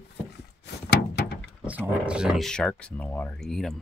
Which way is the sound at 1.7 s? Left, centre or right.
Centre.